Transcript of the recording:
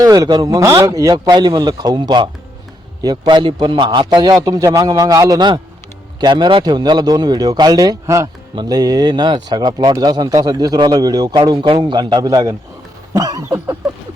होईल का मग? एक पाहिली म्हणलं खाऊन पहा, एक पाहिली. पण मग आता जेव्हा तुमच्या मांग मांग आलो ना, कॅमेरा ठेवून द्याला, दोन व्हिडिओ काढले. म्हणलं हे ना सगळा प्लॉट जसा तसा दिसू राहिला, व्हिडिओ काढून काढून घंटा बी लागन.